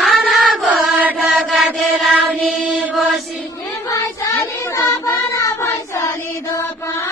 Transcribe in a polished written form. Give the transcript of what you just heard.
गोठका लाउने बसी।